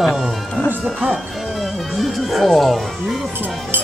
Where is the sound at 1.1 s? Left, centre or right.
Centre.